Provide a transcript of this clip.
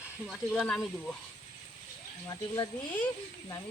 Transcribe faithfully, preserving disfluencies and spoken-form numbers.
মাটিগুলো নামিয়ে দিব, মাটিগুলো দিয়ে নামিয়ে।